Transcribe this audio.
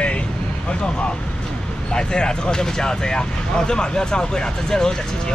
我讲吼，来这啦，这看啥物食济啊？哦，这嘛不要炒过啦，真正好食，七。